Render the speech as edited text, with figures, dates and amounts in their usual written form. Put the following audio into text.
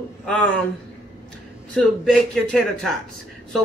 To bake your tater tots. So